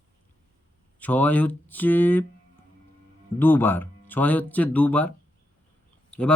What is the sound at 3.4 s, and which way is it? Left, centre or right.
Speech, centre.